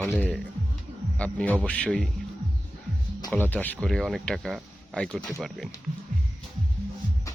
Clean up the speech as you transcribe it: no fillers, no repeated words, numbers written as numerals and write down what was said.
তাহলে আপনি অবশ্যই কলা চাষ করে অনেক টাকা আয় করতে পারবেন।